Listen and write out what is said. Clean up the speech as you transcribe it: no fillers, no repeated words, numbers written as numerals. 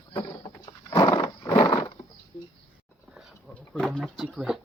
Hujaknai chikwe.